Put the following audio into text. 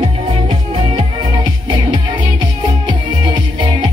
(no speech)